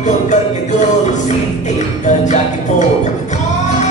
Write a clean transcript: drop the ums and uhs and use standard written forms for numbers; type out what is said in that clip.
गोल करके गोल, सीटी बजा के बोल।